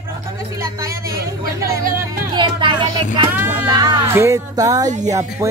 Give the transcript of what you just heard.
Pregunto que si la talla de él es igual que la de mujer. ¿Qué talla le calcula? ¿Qué talla, pues?